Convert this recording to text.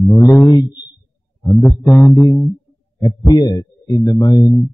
Knowledge, understanding appeared in the mind.